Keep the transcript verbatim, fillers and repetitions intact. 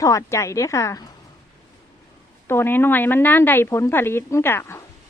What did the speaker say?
ถอดใจเด้อค่ะ ตัวน้อยๆมันน่านได้ผลผลิตมันก็